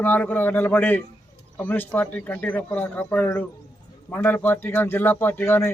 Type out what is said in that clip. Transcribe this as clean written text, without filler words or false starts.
నాలుగులాగా నిలబడి communist party కంటి రెప్పలా కాపాడాడు. మండల పార్టీ కానీ జిల్లా పార్టీ కానీ.